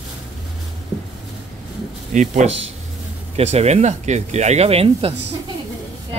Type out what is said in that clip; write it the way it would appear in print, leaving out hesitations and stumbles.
Y pues, que se venda, que haya ventas.